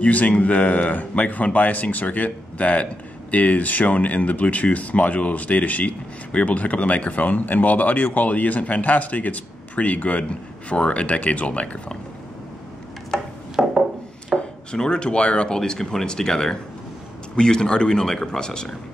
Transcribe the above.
Using the microphone biasing circuit that is shown in the Bluetooth module's datasheet, we were able to hook up the microphone, and while the audio quality isn't fantastic, it's pretty good for a decades-old microphone. So in order to wire up all these components together, we used an Arduino microprocessor.